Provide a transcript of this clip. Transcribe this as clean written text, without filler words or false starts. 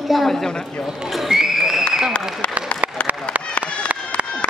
Tama.